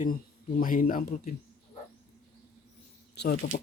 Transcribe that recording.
Yung mahina ang protein. So,